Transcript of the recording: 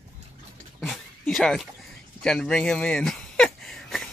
You trying to bring him in.